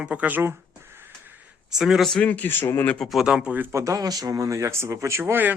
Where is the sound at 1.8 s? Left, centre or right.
Centre.